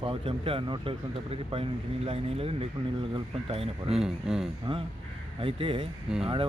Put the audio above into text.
పావు చెంచా నోట్లో వేసుకునేటప్పటికి పైనుంచి నీళ్ళు తాగిన లేదు, లేకుండా నీళ్ళు కలుపుకొని తాగిన పర్వాలేదు. అయితే ఆడ.